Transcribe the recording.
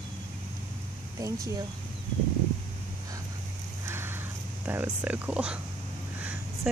Thank you. That was so cool.